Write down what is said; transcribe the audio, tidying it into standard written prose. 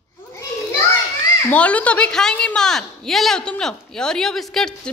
मोलू तो अभी खाएंगे मार। ये लो तुम लोग, और ये बिस्किट।